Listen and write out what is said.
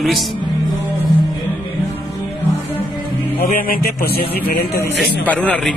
Luis. Obviamente, pues es diferente diseño. Es para una.